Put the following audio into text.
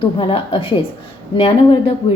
तुम्हाला असेच ज्ञानवर्धक.